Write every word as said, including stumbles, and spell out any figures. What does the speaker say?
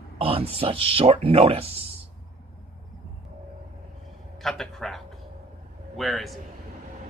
On such short notice. Cut the crap. Where is he?